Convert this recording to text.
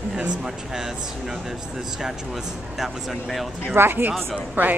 As much as, you know, there's the statue that was unveiled here in Chicago.